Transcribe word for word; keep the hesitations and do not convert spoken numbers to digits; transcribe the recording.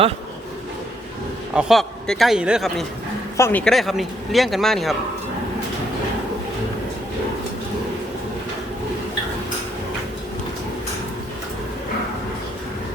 เอาคอกใกล้ๆเลยครับนี่คอกนี้ก็ได้ครับนี่เลี้ยงกันมานี่ครับ